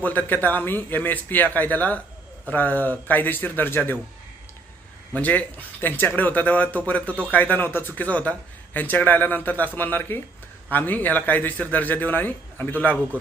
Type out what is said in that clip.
बोलतात की आता आम्ही MSP या कायद्याला कायदेशीर दर्जा देऊ. म्हणजे त्यांच्याकडे होता तेव्हा तोपर्यंत तो कायदा नव्हता, चुकीचा होता. ह्यांच्याकडे आल्यानंतर असं म्हणणार की आम्ही ह्याला कायदेशीर दर्जा देऊन आणि आम्ही तो लागू करू.